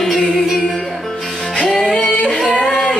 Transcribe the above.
Hey, hey.